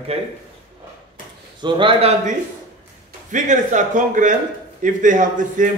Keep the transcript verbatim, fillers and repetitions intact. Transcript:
Okay, so write down this. Figures are congruent if they have the same.